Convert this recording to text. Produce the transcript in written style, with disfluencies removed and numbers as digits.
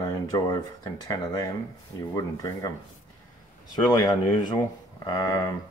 Enjoy fucking 10 of them. You wouldn't drink them. It's really unusual.